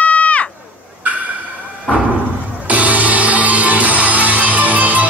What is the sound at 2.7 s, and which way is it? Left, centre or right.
Music, right.